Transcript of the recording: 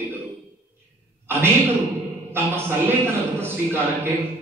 ಅನೇಕರು ತಮ್ಮ ಸಲ್ಲೇಖನ ವ್ರತ ಸ್ವೀಕಾರಕ್ಕೆ.